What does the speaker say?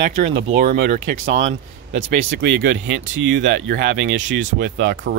Connector and the blower motor kicks on, that's basically a good hint to you that you're having issues with corrosion.